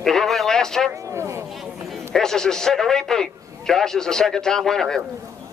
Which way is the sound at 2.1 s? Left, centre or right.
Centre.